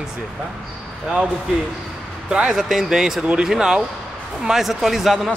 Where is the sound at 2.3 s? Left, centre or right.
Centre.